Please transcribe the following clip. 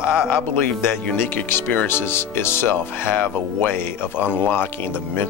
I believe that unique experiences itself have a way of unlocking the mental.